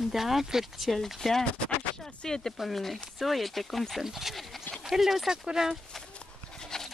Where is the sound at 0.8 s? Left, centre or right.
Centre.